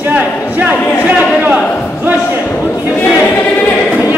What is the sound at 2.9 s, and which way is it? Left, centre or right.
Choir, left.